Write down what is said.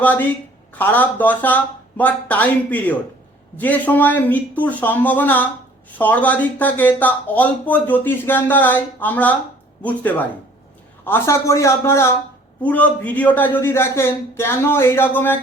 সর্বাধিক খারাপ দশা বা টাইম পিরিয়ড, যে সময়ে মৃত্যুর সম্ভাবনা সর্বাধিক থাকে তা অল্প জ্যোতিষ জ্ঞান দ্বারাই আমরা বুঝতে পারি। আশা করি আপনারা পুরো ভিডিওটা যদি দেখেন কেন এইরকম।